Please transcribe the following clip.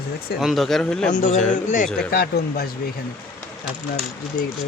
দেখছেন? অন্ধকার হইলে অন্ধকার হলে একটা কার্টুন বাসবে এখানে। আপনার যদি।